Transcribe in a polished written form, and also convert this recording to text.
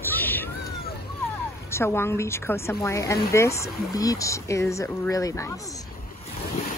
Chaweng Beach, Koh Samui, and this beach is really nice.